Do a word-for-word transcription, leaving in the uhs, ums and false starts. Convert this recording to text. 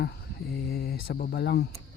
Eh, sa baba lang.